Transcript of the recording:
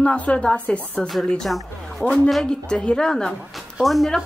Bundan sonra daha sessiz hazırlayacağım. 10 lira gitti Hira Hanım. 10 lira.